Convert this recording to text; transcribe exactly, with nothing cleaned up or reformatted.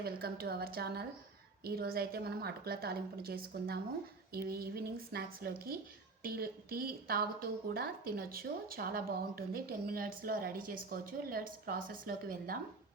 Welcome to our channel. ఈరోజు అయితే మనం అటుకుల తాలింపును చేసుకుందాము. ఇవి ఈవినింగ్ స్నాక్స్లోకి టీ టీ తాగుతూ కూడా తినొచ్చు, చాలా బాగుంటుంది. టెన్ మినిట్స్లో రెడీ చేసుకోవచ్చు. లెట్స్ ప్రాసెస్లోకి వెళ్దాం.